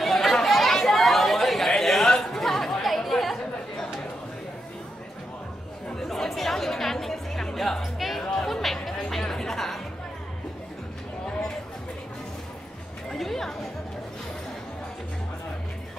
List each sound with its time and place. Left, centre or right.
0.0 s chatter: centre
5.9 s music: centre
8.4 s a sound: centre
8.8 s music: centre
13.1 s chatter: centre